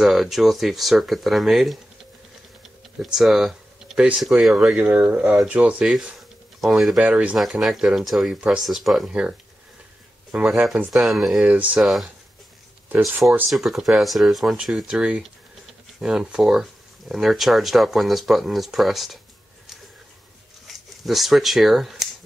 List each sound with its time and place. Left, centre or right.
0.0 s speech: centre
3.0 s speech: centre
4.7 s speech: right
5.9 s a sound: centre
7.0 s speech: centre
7.6 s speech: centre
10.5 s speech: centre
11.4 s speech: centre
11.8 s speech: centre
13.2 s speech: centre
15.0 s speech: centre
20.6 s speech: centre